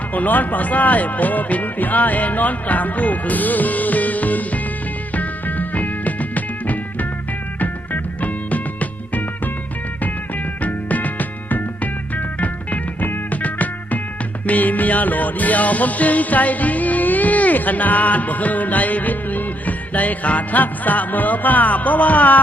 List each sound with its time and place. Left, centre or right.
0.1 s music: left